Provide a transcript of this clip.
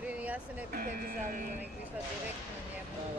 Ja se ne bi tebi žalila, nego bi išla direktno njemu.